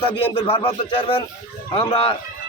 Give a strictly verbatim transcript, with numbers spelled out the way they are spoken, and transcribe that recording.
বিএনপির ভারপ্রাপ্ত চেয়ারম্যান, আমরা।